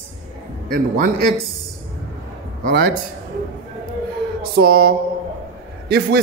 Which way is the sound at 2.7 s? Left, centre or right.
Right.